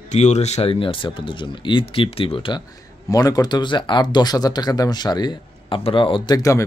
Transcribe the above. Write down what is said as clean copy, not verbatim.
পিওরের শাড়ি নিয়ে আসছে আপনাদের জন্য, ঈদ গিফট দিব। এটা মনে করতে হবে যে 8-10 হাজার টাকার দামের শাড়ি আপনারা অর্ধেক দামে।